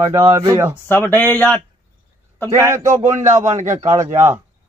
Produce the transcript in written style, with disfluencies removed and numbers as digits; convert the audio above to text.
डाल भी। सब डरे जात। तुम ते तो गुंडा बन के कड़ जा।